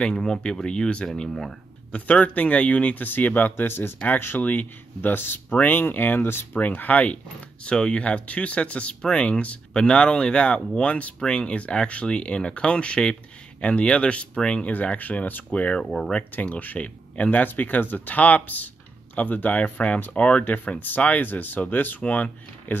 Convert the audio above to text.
And you won't be able to use it anymore. The third thing that you need to see about this is actually the spring and the spring height. So you have two sets of springs, but not only that, one spring is actually in a cone shape and the other spring is actually in a square or rectangle shape. And that's because the tops of the diaphragms are different sizes. So this one is